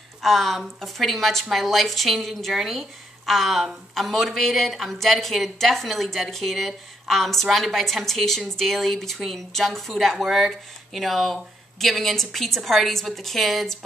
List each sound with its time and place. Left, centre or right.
0.2 s a woman's voice: centre